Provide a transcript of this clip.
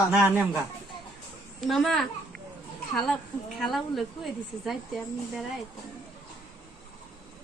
না নেমগা। মামা, খালা খালা বলে কই দিছে যাইতে, আমি বেড়াইতাম।